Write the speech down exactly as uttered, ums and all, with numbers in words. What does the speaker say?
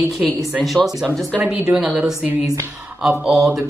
K Essentials. So I'm just gonna be doing a little series of all the